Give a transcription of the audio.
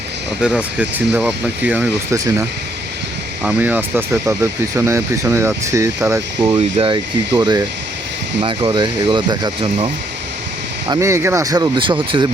তাদের আজকে চিন্তা ভাবনা কি আমি বুঝতেছি না। আমিও আস্তে আস্তে তাদের পিছনে পিছনে যাচ্ছি, তারা কই যায়, কি করে না করে এগুলো দেখার জন্য। আমি এখানে আসার উদ্দেশ্য হচ্ছে যে।